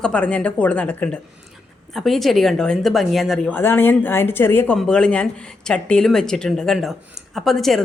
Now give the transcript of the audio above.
പറഞ്ഞ് എന്റെ കൂടെ നടക്കുന്നുണ്ട്. അപ്പോൾ ഈ ചെടി കണ്ടോ, എന്ത് ഭംഗിയാണെന്നറിയോ? അതാണ് ഞാൻ അതിന്റെ ചെറിയ കൊമ്പുകൾ ഞാൻ ചട്ടിയിലും വെച്ചിട്ടുണ്ട് കണ്ടോ. അപ്പോൾ അത്.